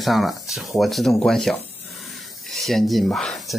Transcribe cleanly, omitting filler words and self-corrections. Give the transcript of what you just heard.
上了，火自动关小，先进吧，这。